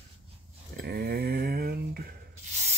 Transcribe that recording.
And.